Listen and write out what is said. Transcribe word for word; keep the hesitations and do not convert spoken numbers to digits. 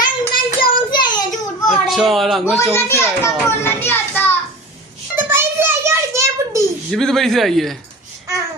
रंगमंच चौक से आई है, झूठ बोल रहे। अच्छा, रंगमंच चौक से आए हो आप। बोलना नहीं आता। दुबई से आई है और ये बुड्ढी। ये भी दुबई से आई है। हाँ।